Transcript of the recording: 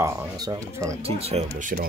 So I'm trying to teach her, but she don't.